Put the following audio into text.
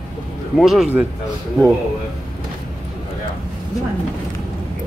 Можешь взять? Во.